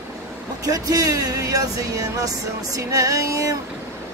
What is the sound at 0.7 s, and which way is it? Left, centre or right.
Speech, right.